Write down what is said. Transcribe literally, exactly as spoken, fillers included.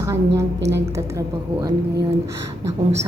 Kanyang pinagtatrabahuan ngayon na kung